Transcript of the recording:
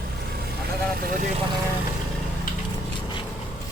அன்னதானத்தை உதவி பண்ணுங்க.